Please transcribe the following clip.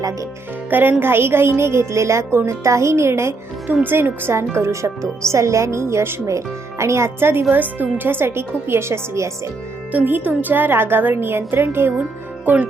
लागेल, कारण घाईघाईने घेतलेला कोणताही निर्णय तुमचे नुकसान करू शकतो. सल्ल्याने यश मिळेल आणि आजचा दिवस तुमच्यासाठी खूप यशस्वी असेल. तुम्ही तुमच्या रागावर नियंत्रण ठेवून.